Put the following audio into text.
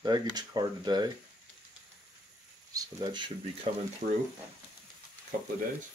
baggage car today, so that should be coming through a couple of days.